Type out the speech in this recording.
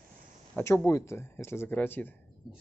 А что будет-то, если закоротит?